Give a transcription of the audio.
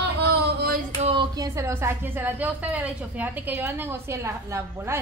O quien se, o sea, quien se las dio a usted hubiera dicho, fíjate que yo negocié la bola.